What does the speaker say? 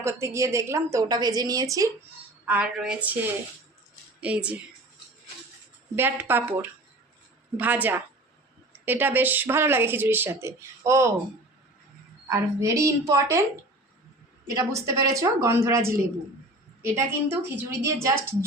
করতে গিয়ে দেখলাম, তো ওটা ভেজে নিয়েছি। আর রয়েছে এই যে ব্যাট পাঁপড় ভাজা, এটা বেশ ভালো লাগে খিচুড়ির সাথে। ও আর ভেরি ইম্পর্ট্যান্ট, এটা বুঝতে পেরেছো, গন্ধরাজ লেবু। এটা কিন্তু খিচুড়ি দিয়ে জাস্ট।